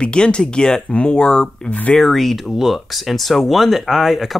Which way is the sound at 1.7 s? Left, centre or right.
Left.